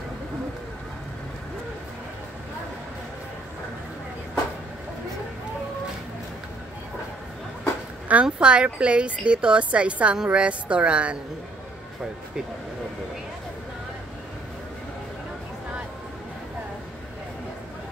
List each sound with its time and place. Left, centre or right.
8.1 s speech: centre